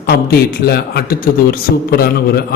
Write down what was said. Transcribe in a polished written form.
அப்டேட்டில் அடுத்தது ஒரு சூப்பரான ஒரு